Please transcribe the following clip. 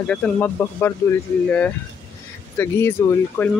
حاجات المطبخ برضو للتجهيز والكل.